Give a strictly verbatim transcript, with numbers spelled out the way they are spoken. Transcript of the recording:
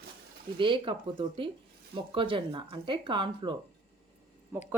ఇదే కప్పుతోటి మొక్కజొన్న అంటే కార్న్ఫ్లోర్ మొక్క.